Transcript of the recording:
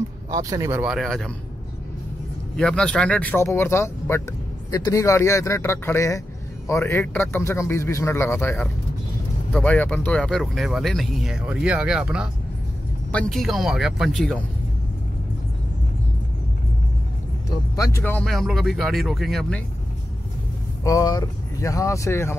आपसे नहीं भरवा रहे आज हम। ये अपना standard stop over था, बट इतनी गाड़ियाँ, इतने ट्रक खड़े हैं और एक ट्रक कम से कम 20-20 मिनट लगाता है यार। तो भाई अपन तो यहाँ पे रुकने वाले नहीं हैं। और ये आ गया अपना पंची गांव, आ गया पंची गांव। तो पंच गांव में हम लोग अभी गाड़ी रोकेंगे अपनी, और यहाँ से हम।